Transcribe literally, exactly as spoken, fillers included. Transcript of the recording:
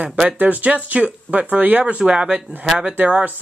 But there's just two. But for the others who have it, have it, there are.